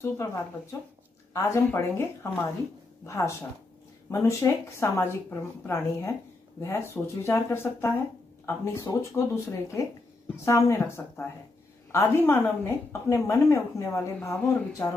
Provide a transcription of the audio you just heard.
सुप्रभात बच्चों, आज हम पढ़ेंगे हमारी भाषा। मनुष्य एक सामाजिक प्राणी है। वह सोच विचार कर सकता है, अपनी सोच को दूसरे के सामने रख सकता है। आदि मानव ने अपने मन में उठने वाले भावों और विचारों।